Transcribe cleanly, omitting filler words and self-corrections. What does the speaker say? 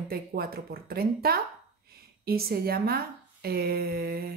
44 por 30 y se llama.